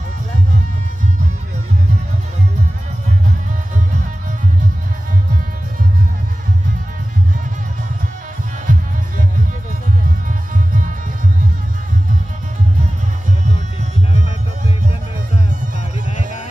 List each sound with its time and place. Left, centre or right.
8.7 s music: right
10.5 s music: right